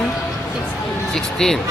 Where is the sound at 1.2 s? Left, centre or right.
Centre.